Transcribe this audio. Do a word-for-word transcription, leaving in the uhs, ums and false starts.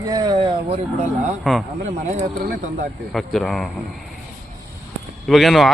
ಓರಿ ಬಿಡಲ್ಲ, ಅಂದ್ರೆ ಮನೆ ಹತ್ರನೇ ತಂದು ಹಾಕ್ತೀವಿ. ಹಾಕ್ತೀರಾ? ಹಾಂ ಹಾಂ. ಇವಾಗೇನು?